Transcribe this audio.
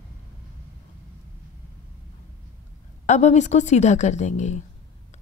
अब हम इसको सीधा कर देंगे।